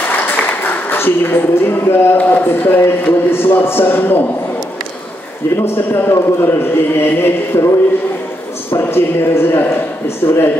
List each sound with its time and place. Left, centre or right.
0.2 s a sound: left
2.1 s a man's voice: left
5.6 s a man's voice: left